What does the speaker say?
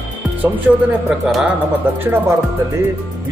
ಸಂಶೋಧನೆ ಪ್ರಕಾರ ನಮ್ಮ ದಕ್ಷಿಣ ಭಾರತದಲ್ಲಿ.